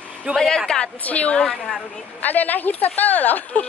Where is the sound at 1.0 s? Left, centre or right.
Left.